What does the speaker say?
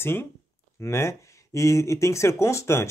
Assim, né? E tem que ser constante.